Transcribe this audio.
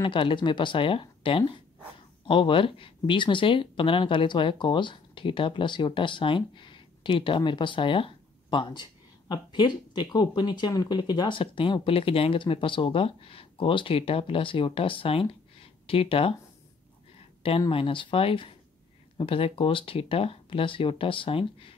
निकाले तो मेरे पास आया 10 ओवर 20 में से 15 निकाले तो आया cos theta plus iota sine theta, मेरे पास आया 5। अब फिर देखो ऊपर नीचे हम इनको लेके जा सकते हैं, ऊपर लेके जाएंगे तो मेरे पास होगा cos theta plus iota sine theta 10 minus 5, मेरे पास है cos theta plus iota sine।